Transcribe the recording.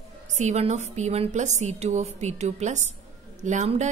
C1 of P1 plus C2 of P2 plus lambda.